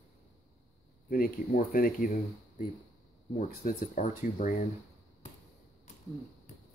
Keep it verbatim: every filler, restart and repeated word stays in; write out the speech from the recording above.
Finicky, more finicky than the more expensive R two brand. Hmm.